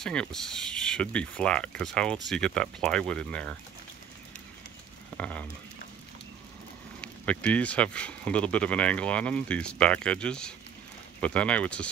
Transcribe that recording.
It should be flat, because how else do you get that plywood in there? Like these have a little bit of an angle on them, these back edges, but then I would